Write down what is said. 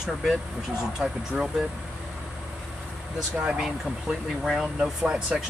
Bit, which is a type of drill bit. This guy being completely round, no flat section.